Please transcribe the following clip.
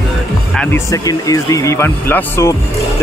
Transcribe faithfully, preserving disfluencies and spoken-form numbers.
and the second is the V one Plus. So.